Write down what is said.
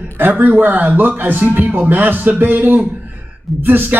Everywhere I look, I see people masturbating. This guy.